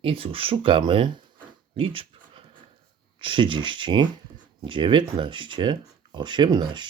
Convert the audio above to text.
I cóż, szukamy liczb 30, 19, 18.